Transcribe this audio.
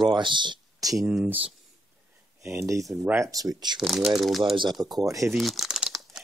Rice, tins, and even wraps, which when you add all those up are quite heavy.